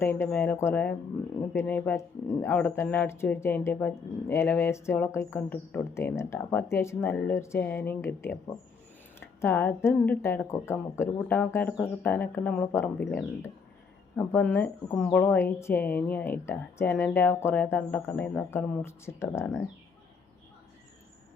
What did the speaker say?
അതിന്റെ മേലെ കുറേ പിന്നെ അവിടെ തന്നെ അടിച്ചു വെച്ച് അതിന്റെ ഇല വേസ്റ്റുകളൊക്കെ കണ്ടിട്ട് കൊടുത്തേന്ന് കേട്ടോ. അപ്പോൾ അത്യാവശ്യം നല്ലൊരു ചേനയും കിട്ടി. അപ്പോൾ താഴത്തുണ്ട് കേട്ടോ ഇടയ്ക്കൊക്കെ നമുക്കൊരു കൂട്ടാനൊക്കെ ഇടയ്ക്കൊക്കെ കിട്ടാനൊക്കെ നമ്മൾ പറമ്പിലുണ്ട്. അപ്പോൾ ഒന്ന് കുമ്പളമായി ചേനയായിട്ടാണ്. ചേനേന്റെ ആ കുറേ തണ്ടൊക്കെ ഉണ്ടായിരുന്നു, ഒക്കെ മുറിച്ചിട്ടതാണ്.